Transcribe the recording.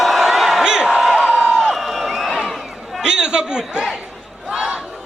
І не забудьте,